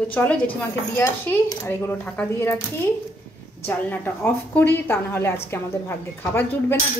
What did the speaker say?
তো চলো জেঠিমাকে দিয়ে আসি, আর এগুলো ঢাকা দিয়ে রাখি, জানলাটা অফ করি, তা নাহলে আজকে আমাদের ভাগ্যে খাবার জুটবে না।